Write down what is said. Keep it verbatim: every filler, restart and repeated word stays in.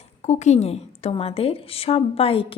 কুকিংয়ে তোমাদের সবাইকে।